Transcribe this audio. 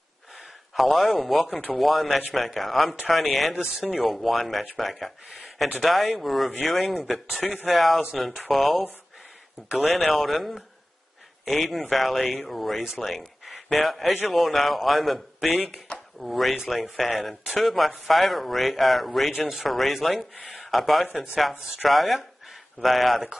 Hello and welcome to Wine Matchmaker. I'm Tony Anderson, your wine matchmaker. And today we're reviewing the 2012 Glen Eldon Eden Valley Riesling. Now, as you'll all know, I'm a big Riesling fan, and two of my favourite regions for Riesling are both in South Australia. They are the